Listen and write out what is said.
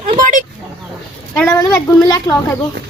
Body. এটা মানে বেগুন মিলে এক লগ খাইবো।